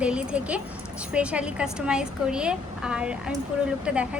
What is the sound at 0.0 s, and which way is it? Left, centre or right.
Speech, centre.